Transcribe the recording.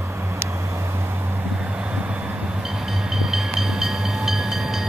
(no speech)